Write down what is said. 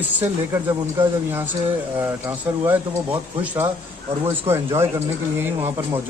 इससे लेकर जब उनका जब यहाँ से ट्रांसफ़र हुआ है तो वो बहुत खुश था और वो इसको एंजॉय करने के लिए ही वहाँ पर मौजूद।